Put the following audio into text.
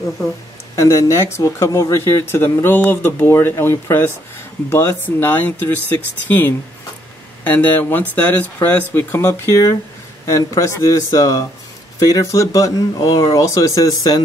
And then next we'll come over here to the middle of the board and we press bus 9 through 16. And then once that is pressed, we come up here and press this fader flip button, or also it says send.